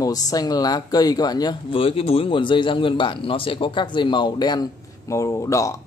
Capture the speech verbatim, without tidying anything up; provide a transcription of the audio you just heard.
Màu xanh lá cây các bạn nhé. Với cái búi nguồn dây ra nguyên bản nó sẽ có các dây màu đen, màu đỏ.